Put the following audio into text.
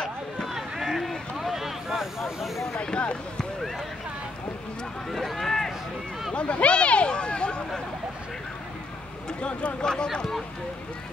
Hey! John, John, go, go, go.